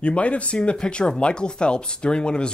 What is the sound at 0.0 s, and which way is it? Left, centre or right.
Speech, left.